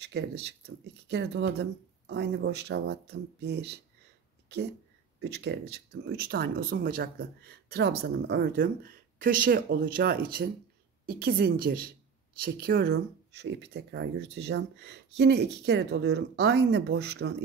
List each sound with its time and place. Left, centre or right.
0.0 s speech: right
5.2 s speech: right